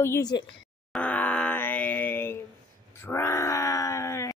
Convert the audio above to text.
Use it. Prime. Prime.